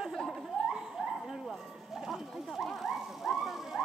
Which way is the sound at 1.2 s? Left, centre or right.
Centre.